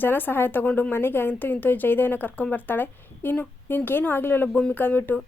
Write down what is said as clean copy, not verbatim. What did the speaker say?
ಜನ ಸಹಾಯ ತಗೊಂಡು ಮನೆಗೆ ಅಂತೂ ಇಂತೂ ಜಯದೇವನ ಕರ್ಕೊಂಬರ್ತಾಳೆ. ಇನ್ನು ನಿನಗೇನು ಆಗಲಿಲ್ಲ ಭೂಮಿಕಾ ಅಂದ್ಬಿಟ್ಟು.